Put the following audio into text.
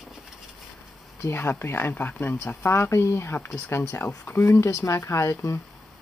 Die habe ich einfach genannt Safari, habe das Ganze auf grün das mal gehalten.